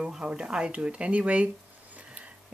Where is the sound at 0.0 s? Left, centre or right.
Centre.